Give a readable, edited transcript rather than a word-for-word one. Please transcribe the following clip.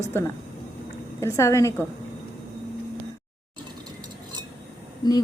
చూస్తున్నా, తెలుసావే నీకు? నీ.